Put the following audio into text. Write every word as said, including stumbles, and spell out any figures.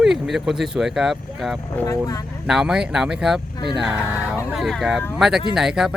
มีแต่คนสวยๆครับครับโอ้หนาวไหมหนาวไหมครับ ไม่หนาวโอเคครับ มาจากที่ไหนครับ?